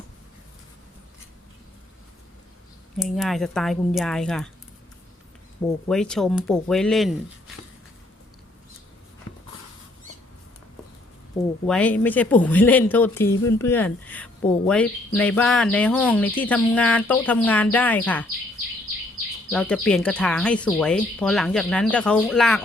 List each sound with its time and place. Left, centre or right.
3.0 s speech: centre
5.9 s speech: centre
11.6 s speech: centre
19.5 s speech: centre